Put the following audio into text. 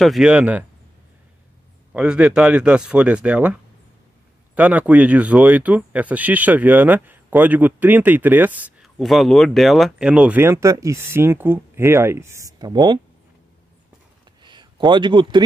Viana. Olha os detalhes das folhas dela. Tá na cuia 18, essa Xixa Viana, código 33, o valor dela é R$ 95, tá bom? Código